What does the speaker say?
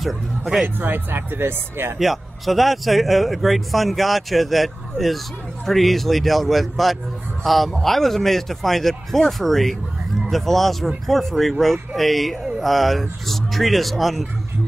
Okay. Trans rights activists, yeah. Yeah, so that's a great fun gotcha that is pretty easily dealt with. But I was amazed to find that Porphyry, the philosopher Porphyry, wrote a treatise on